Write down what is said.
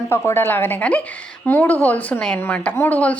పకోడా లాగానే కానీ 3 హోల్స్ ఉన్నాయన్నమాట. 3 హోల్స్.